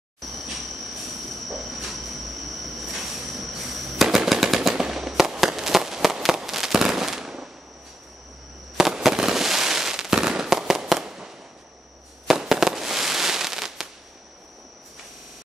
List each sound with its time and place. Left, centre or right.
1.5 s train: centre
2.6 s firecracker: centre
8.7 s fireworks: centre